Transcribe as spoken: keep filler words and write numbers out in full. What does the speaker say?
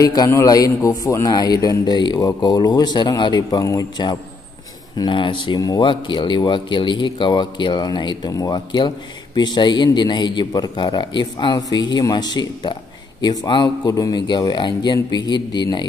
Kanu lain kufuna aidon deui. Wa qauluhu sareng ari pangucap na si muwakil liwakilihi kawakilna itu muwakil bisain dina hiji perkara if'al fihi masyi'ta, if'al kudu migawe anjeun fihi dina.